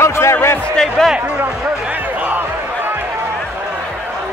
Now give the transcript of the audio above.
That ref, stay back.